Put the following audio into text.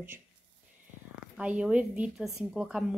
Aí eu evito, assim, colocar